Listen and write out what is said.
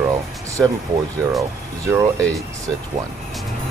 740-0861.